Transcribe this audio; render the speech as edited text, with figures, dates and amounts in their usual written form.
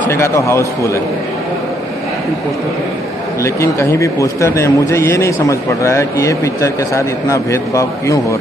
का तो हाउसफुल है, लेकिन कहीं भी पोस्टर नहीं है। मुझे ये नहीं समझ पड़ रहा है कि ये पिक्चर के साथ इतना भेदभाव क्यों हो।